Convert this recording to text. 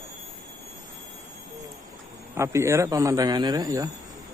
Apik rek pemandangannya rek ya.